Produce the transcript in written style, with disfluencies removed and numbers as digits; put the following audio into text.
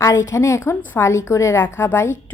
আর এখানে এখন ফালি করে রাখা বা একটু